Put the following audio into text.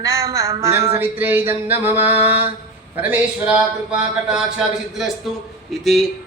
ఇదం సవిత్రే ఇదం నమః. పరమేశ్వర కృపా కటాక్షాభిసిద్ధిరస్తు ఇది.